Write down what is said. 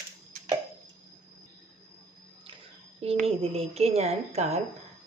ഇനി ഇതിലേക്ക് ഞാൻ 1/4